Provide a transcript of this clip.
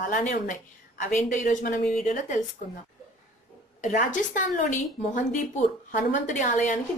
చాలానే ఉన్నాయి. అవేంటో ఈరోజు మనం ఈ వీడియోలో తెలుసుకుందాం. రాజస్థాన్లోని మెహందీపూర్ హనుమంతుడి ఆలయానికి